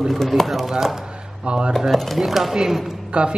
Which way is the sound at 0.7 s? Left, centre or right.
Centre.